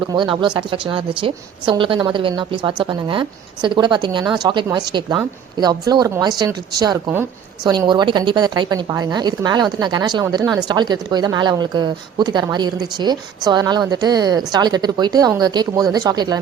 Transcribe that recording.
கொடுக்கும்போது அவ்வளோ சாட்டிஸ்ஃபேக்ஷனாக இருந்துச்சு. ஸோ உங்களுக்கு இந்த மாதிரி வேணும்னா ப்ளீஸ் வாட்ஸ்அப் பண்ணுங்க. ஸோ இது கூட பார்த்தீங்கன்னா chocolate moist cake தான். இது அவ்வளோ ஒரு மாய்ஸ்ட் அண்ட் ரிச்சாக இருக்கும். ஸோ நீங்கள் ஒரு வாட்டி கண்டிப்பாக இதை ட்ரை பண்ணி பாருங்க. இதுக்கு மேலே வந்துட்டு நான் கனாஷ்லாம் வந்துட்டு நான் ஸ்டாலுக்கு எடுத்துகிட்டு போய் தான் மேலே அவங்களுக்கு ஊற்றி தர மாதிரி இருந்துச்சு. ஸோ அதனால் வந்துட்டு ஸ்டாலுக்கு எடுத்துகிட்டு போயிட்டு அவங்க கேட்கும்போது வந்து சாக்லேட்.